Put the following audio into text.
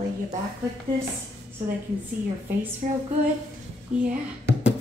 Lay you back like this so they can see your face real good. Yeah.